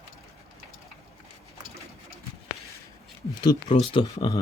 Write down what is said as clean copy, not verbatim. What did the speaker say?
Тут просто, ага.